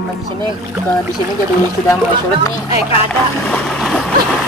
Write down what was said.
Di sini jadi sudah mulai surut nih. Kada.